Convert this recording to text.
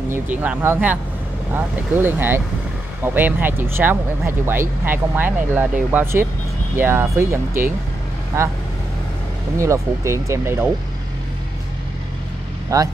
Nhiều chuyện làm hơn ha. Đó, thì cứ liên hệ. Một em 2,6 triệu, một em 2,7 triệu, hai con máy này là đều bao ship và phí vận chuyển ha, cũng như là phụ kiện kèm đầy đủ. Rồi.